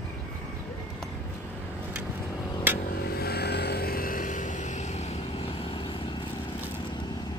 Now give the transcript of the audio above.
(no speech)